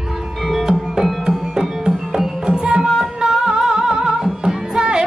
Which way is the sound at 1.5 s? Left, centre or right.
Right.